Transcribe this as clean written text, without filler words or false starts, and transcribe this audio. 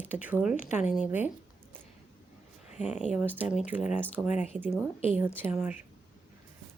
একটা ঝোল টানে নেবে। হ্যাঁ, এই অবস্থায় আমি চুলার আঁচ কমায় রাখি দিব। এই হচ্ছে আমার।